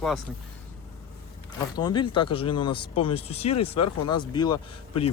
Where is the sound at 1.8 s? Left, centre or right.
Centre.